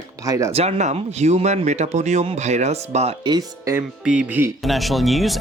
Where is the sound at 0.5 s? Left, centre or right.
Right.